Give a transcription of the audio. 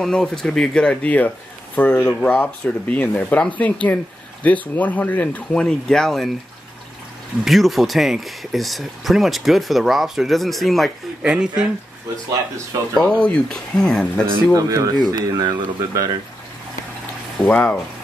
Don't know if it's going to be a good idea for the Robster to be in there, but I'm thinking this 120 gallon beautiful tank is pretty much good for the Robster. It doesn't seem like anything. Let's slap this filter on. Oh, you can. Let's see what we can do. See in there a little bit better. Wow.